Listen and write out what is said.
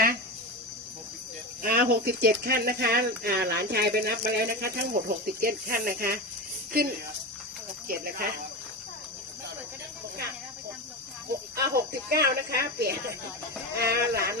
67ขั้นนะคะหลานชายไปนับมาแล้วนะคะ ทั้งหมด67ขั้นนะคะ ขึ้น67นะคะ69นะคะ เปลี่ยน หลาน